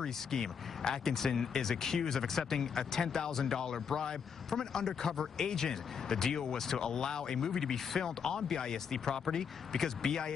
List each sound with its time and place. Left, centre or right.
0.0 s speech: centre